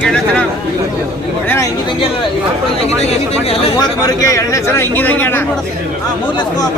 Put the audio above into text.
33ಕ್ಕೆ ಎರಡನೇ ಸಲ ಹಿಂಗಿದಂಗೆ ಅಣ್ಣ.